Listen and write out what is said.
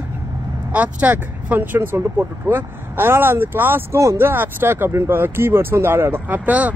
Abstract function சொல்லிட்டு போட்டுட்ருவேன். அதனால் அந்த கிளாஸ்க்கும் வந்து அப்ஸ்ட்ராக்ட் அப்படின்ற கீவேர்ட்ஸ் வந்து ஆட் ஆகிடும். அப்போ.